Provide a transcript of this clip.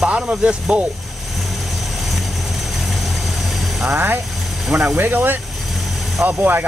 Bottom of this bolt. All right, when I wiggle it, oh boy, I got